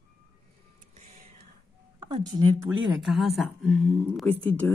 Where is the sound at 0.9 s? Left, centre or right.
Right.